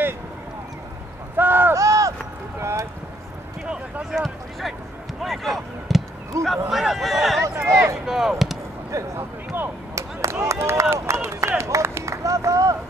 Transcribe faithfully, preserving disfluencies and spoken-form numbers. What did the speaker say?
Sam!